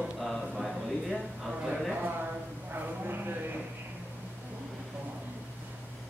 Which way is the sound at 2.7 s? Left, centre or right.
Right.